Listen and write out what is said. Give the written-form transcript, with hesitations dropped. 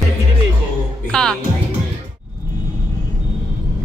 খা।